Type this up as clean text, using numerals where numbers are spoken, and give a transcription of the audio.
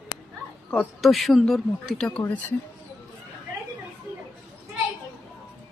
কত সুন্দর মূর্তিটা করেছে।